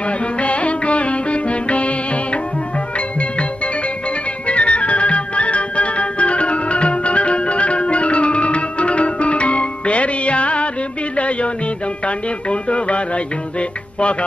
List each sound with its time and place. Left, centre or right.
0.4 s music: left